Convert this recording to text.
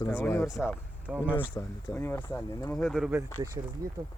Та, називаєте? універсал. То у нас Універсальні, так. універсальні. Не могли доробити це через літо.